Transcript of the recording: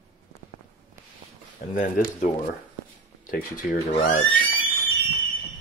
And then this door takes you to your garage.